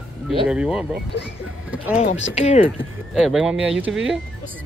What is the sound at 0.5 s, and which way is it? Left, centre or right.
Speech, centre.